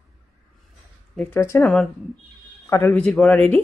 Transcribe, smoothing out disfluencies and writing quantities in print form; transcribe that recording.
দেখতে পাচ্ছেন আমার কাঁঠাল বিচির বড়া রেডি।